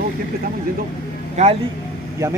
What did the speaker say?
Siempre estamos diciendo Cali y América.